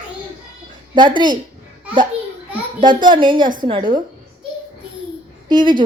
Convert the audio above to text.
దాత్రి, దత్తు అన్న ఏం చేస్తున్నాడు? టీవీ.